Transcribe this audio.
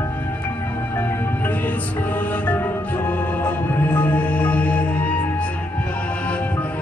I whisper through doorways and pathways.